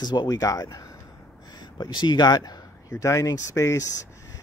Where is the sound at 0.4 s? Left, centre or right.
Left.